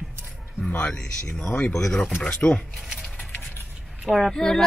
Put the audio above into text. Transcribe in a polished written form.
Malísimo. ¿Y por qué te lo compras tú? Para probar.